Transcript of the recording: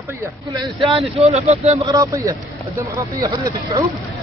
كل إنسان يسولف بالديمقراطية، الديمقراطية حرية الشعوب.